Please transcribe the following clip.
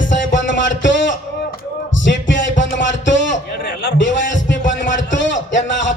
SI ಬಂದ್ ಮಾಡ್ತು, CPI ಬಂದ್ ಮಾಡ್ತು, DYSP ಬಂದ್ ಮಾಡ್ತು. ಎನ್ನ.